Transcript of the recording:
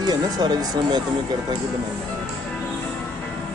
है ना सारा, जिस तरह मैं तुम्हें करता कि बनाना।